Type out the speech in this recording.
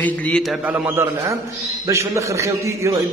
اللي يتعب على مدار العام باش في الآخر خاوتي يروح.